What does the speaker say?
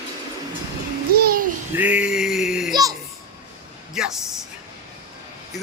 Yes.